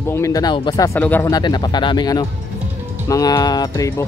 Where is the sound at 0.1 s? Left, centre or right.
Centre.